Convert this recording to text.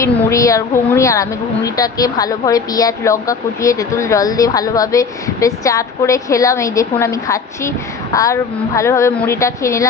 মুড়ি আর ঘুগনি। আর আমি ঘুগনিটাকে ভালোভাবে পেঁয়াজ লঙ্কা কুচিয়ে তেঁতুল জল দিয়ে ভালোভাবে বেশ চাট করে খেলাম। এই দেখুন আমি খাচ্ছি আর ভালোভাবে মুড়িটা খেয়ে নিলাম।